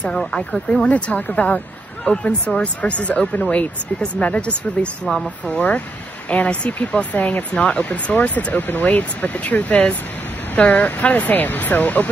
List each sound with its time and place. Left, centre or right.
0.8 s speech: left
5.0 s speech: centre
5.5 s speech: left